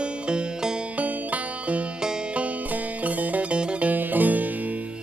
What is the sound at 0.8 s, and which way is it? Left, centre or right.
Music, right.